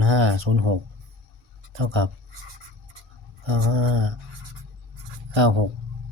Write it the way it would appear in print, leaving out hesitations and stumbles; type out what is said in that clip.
5 06 เท่ากับ 95 96